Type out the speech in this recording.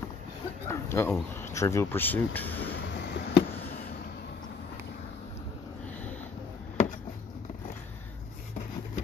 Uh-oh, Trivial Pursuit.